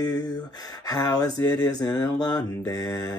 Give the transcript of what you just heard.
How is it is in London?